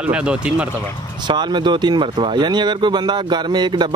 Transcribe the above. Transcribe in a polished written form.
साल में 2-3 मरतबा। साल में 2-3 मरतबा, यानी अगर कोई बंदा घर में एक डब्बा।